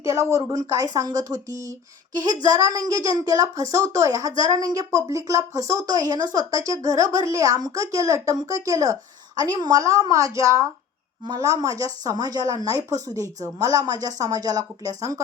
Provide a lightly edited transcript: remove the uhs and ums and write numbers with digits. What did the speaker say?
त्याला ओरडून काय सांगत होती की हे जरानंगे जनतेला फसवतोय, हा जरानंगे पब्लिकला फसवतोय, ह्यानं स्वतःचे घरं भरले, अमकं केलं टमकं केलं आणि मला माझ्या समाजाला नाही फसू द्यायचं, मला माझ्या समाजाला कुठल्या संकट.